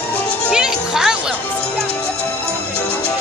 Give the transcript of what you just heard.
He did cartwheels.